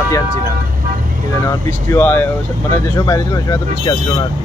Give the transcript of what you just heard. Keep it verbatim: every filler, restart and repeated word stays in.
আনছি না, কি জানি আমার বৃষ্টিও মানে যে সময় বাইরে ছিলাম সে সময় এত বৃষ্টি আসছিল না আর কি।